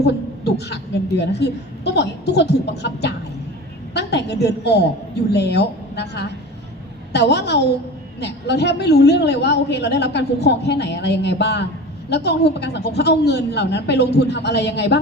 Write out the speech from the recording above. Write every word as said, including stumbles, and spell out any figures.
คนถูกหักเงินเดือนนะคือต้องบอกอย่างนี้ทุกคนถูกบังคับจ่าย ตั้งแต่เงินเดือนออกอยู่แล้วนะคะ แต่ว่าเราเนี่ยเราแทบไม่รู้เรื่องเลยว่าโอเค เราได้รับการคุ้มครองแค่ไหนอะไรยังไงบ้าง แล้วกองทุนประกันสังคมเขาเอาเงินเหล่านั้นไปลงทุนทำอะไรยังไงบ้าง